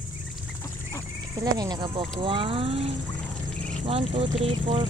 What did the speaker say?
Pila rin nakabuok? 1, 1, 2, 3, 4,